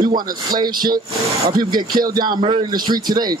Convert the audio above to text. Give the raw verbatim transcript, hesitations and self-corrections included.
We want a slave ship. Our people get killed down, murdered in the street today.